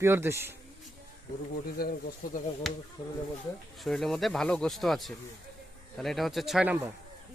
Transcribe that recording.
Pure দেশি। গরু body দেখেন, গোস্ত দেখেন গরুর শরীরের মধ্যে। শরীরের মধ্যে ভালো গোস্ত আছে। তাহলে এটা হচ্ছে 6 নাম্বার।